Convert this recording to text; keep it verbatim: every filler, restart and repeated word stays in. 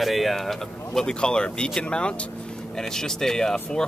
A, uh, what we call our beacon mount, and it's just a uh, four.